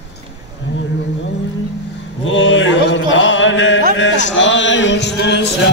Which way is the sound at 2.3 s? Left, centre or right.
Left.